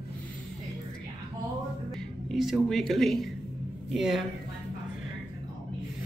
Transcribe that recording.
He's so wiggly. Yeah.